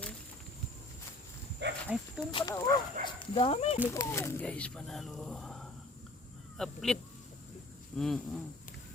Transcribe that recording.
Ay, ito pala oh. Dami. Ayan guys, panalo. Aplit.